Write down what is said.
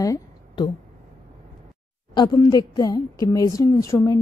है। तो अब हम देखते हैं कि मेजरिंग इंस्ट्रूमेंट।